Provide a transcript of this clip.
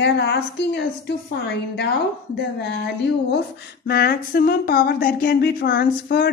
They are asking us to find out the value of maximum power that can be transferred.